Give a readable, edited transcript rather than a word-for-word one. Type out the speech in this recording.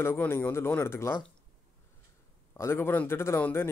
அளவுக்கு நீங்கள் வந்து லோன் எடுத்துக்கலாம். அதுக்கப்புறம் இந்த திட்டத்தில் வந்து.